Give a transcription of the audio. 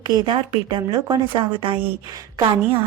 కేదార్ పీఠంలో కొనసాగుతాయి. కానీ.